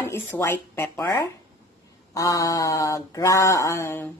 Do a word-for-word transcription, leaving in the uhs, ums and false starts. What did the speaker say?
Is white pepper, uh, gra uh,